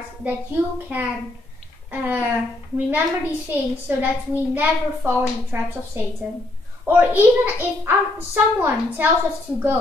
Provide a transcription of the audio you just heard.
That you can remember these things so that we never fall in the traps of Satan. Or even if someone tells us to go.